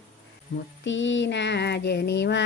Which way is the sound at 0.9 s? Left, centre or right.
Left.